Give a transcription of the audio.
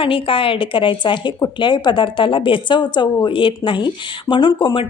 पाणी का ॲड करायचं आहे? कुठल्याही पदार्थाला बेचव चव येत नाही म्हणून कोमट.